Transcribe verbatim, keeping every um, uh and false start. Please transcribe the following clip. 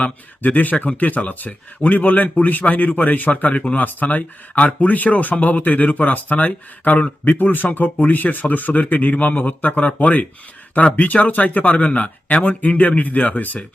যে দেশ এখন কে চালাচ্ছে। উনি বললেন, পুলিশ বাহিনীর উপর এই সরকারের কোনো আস্থা নাই, আর পুলিশেরও সম্ভবত এদের উপর আস্থা নাই, কারণ বিপুল সংখ্যক পুলিশের সদস্যদেরকে নির্মম হত্যা করার পরে তারা বিচারও চাইতে পারবেন না এমন ইন্ডেমনিটি দেওয়া হয়েছে।